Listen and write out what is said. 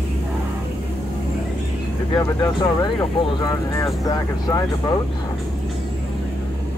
If you haven't done so already, go pull those arms and hands back inside the boat.